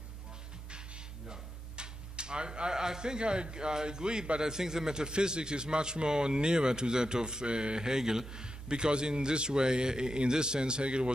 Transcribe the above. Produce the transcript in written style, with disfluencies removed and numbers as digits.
Yeah. I think I agree, but I think the metaphysics is much more nearer to that of Hegel, because in this way, in this sense, Hegel was